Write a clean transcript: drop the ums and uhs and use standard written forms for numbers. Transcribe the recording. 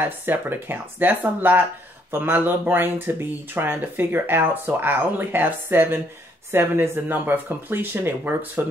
separate accounts. That's a lot for my little brain to be trying to figure out. So I only have 7. 7 is the number of completion. It works for